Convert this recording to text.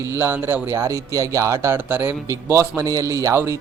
ಇಲ್ಲ ಅಂದ್ರೆ ಅವ್ರು ಯಾವ ರೀತಿಯಾಗಿ ಆಟ ಆಡ್ತಾರೆ, ಬಿಗ್ ಬಾಸ್ ಮನೆಯಲ್ಲಿ ಯಾವ ರೀತಿ.